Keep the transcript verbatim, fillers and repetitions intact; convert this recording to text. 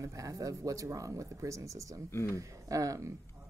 The path of what's wrong with the prison system. Mm. Um,